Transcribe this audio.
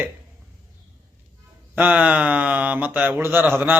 ಮತ್ತು ಉಳ್ದಾರ 16.